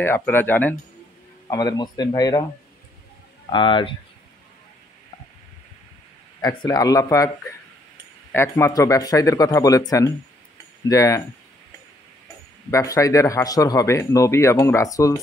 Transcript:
আপনারা জানেন আমাদের মুসলিম ভাইরা। আর অ্যাকচুয়ালি আল্লাহ পাক একমাত্র ব্যবসায়ীদের কথা বলেছেন যে ব্যবসায়ীদের হাসর হবে নবী এবং রাসূল।